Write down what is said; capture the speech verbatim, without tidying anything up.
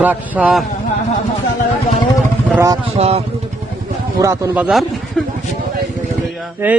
রাকসা রাকসা পুরাতন বাজার। এই।